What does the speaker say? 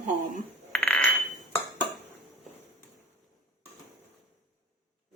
หอม